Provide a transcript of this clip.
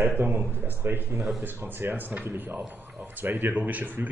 Zeitung und erst recht innerhalb des Konzerns natürlich auch zwei ideologische Flügel.